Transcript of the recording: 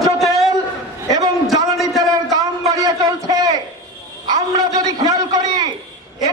তেল এবং জ্বালানি তেলের দাম বাড়িয়ে চলছে। আমরা যদি খেয়াল করি।